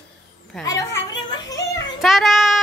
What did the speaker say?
Pen. I don't have it in my hand. Ta-da!